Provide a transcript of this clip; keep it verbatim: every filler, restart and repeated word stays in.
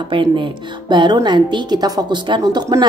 Pendek. Baru nanti kita fokuskan untuk menarik.